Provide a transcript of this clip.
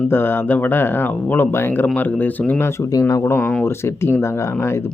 அதை விட அவ்வளோ பயங்கரமாக இருக்குது. சினிமா ஷூட்டிங்னா கூட ஒரு செட்டிங் தாங்க. ஆனால் இது.